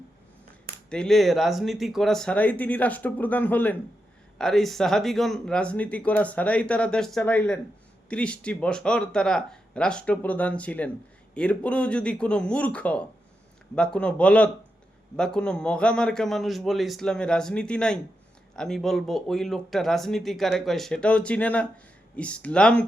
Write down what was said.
তাইলে রাজনীতি করা ছাড়াই তিনি রাষ্ট্রপ্রধান হলেন, আর এই সাহাবিগণ রাজনীতি করা ছাড়াই তারা দেশ চালাইলেন। 30টি বছর তারা রাষ্ট্রপ্রধান ছিলেন। এরপরেও যদি কোনো মূর্খ বা কোনো বলদ বা কোনো মগামার্কা মানুষ বলে ইসলামে রাজনীতি নাই, আমি বলবো ওই লোকটা রাজনীতি কারে কয় সেটাও চিনে না, ইসলাম।